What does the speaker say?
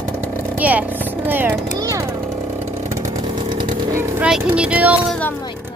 Yes, there. No. Right, can you do all of them like that?